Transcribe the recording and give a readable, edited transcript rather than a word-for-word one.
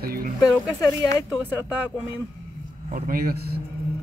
¿Pero qué sería esto que se la estaba comiendo? Hormigas.